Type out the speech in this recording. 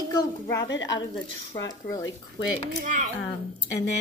Go grab it out of the truck really quick, and then.